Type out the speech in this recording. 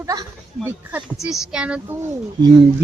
দেখাচ্ছিস কেন তুই?